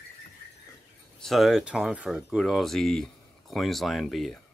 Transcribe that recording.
So, time for a good Aussie Queensland beer.